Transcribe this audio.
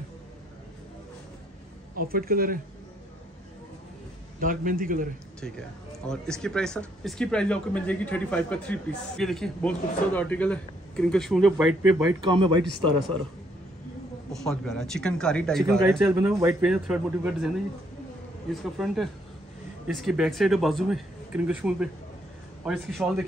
Of white colour है, dark mehndi colour है। ठीक है, और इसकी प्राइस सर? इसकी प्राइस आपको मिल जाएगी 35 का 3 पीस। ये देखिए बहुत खूबसूरत आर्टिकल है, क्रिंकल शूज है, वाइट पे वाइट काम है, वाइट सितारा सारा, बहुत प्यारा चिकनकारी टाइप। चिकनकारी स्टाइल बना हुआ, वाइट पे थर्ड मोटिव का डिजाइन है। ये इसका फ्रंट है, इसकी बैक साइड है बाजू में क्रिंकल शूज पे, और इसकी शॉल देखिए।